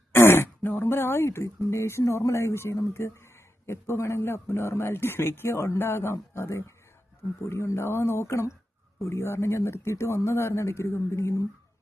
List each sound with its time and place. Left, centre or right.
0.1 s speech: left